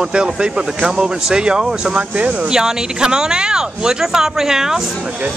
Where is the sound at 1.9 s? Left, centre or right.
Right.